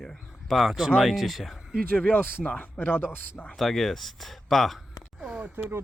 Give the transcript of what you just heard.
Pa, trzymajcie się. Idzie wiosna radosna. Tak jest. Pa. O, ty.